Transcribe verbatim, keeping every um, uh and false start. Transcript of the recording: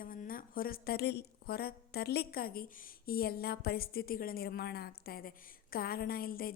ಹೊರ ತರಲಿ ಹೊರ ತರಲಿಕ್ಕಾಗಿ ಈ ಎಲ್ಲ ಪರಿಸ್ಥಿತಿಗಳ ನಿರ್ಮಾಣ ಆಗ್ತಾ ಇದೆ. ಕಾರಣ ಇಲ್ಲದೆ.